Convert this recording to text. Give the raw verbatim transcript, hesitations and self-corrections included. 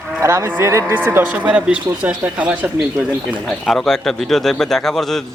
আর আমি যে রেট দিচ্ছি দর্শক ভাইরা বিশ পঞ্চাশটা খামার সাথে মিল করে দেন কিনে ভাই। আরো কয়েকটা ভিডিও দেখবে, দেখার পর যদি।